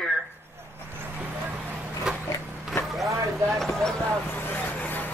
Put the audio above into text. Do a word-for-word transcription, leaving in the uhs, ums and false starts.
Here. Guys, that's settle down.